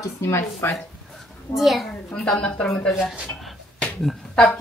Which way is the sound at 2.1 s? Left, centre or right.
Centre.